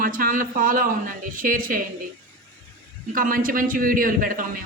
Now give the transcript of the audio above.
మా channel follow ఉండండి, share చేయండి. ఇంకా మంచి మంచి వీడియోలు పెడతాం మేము.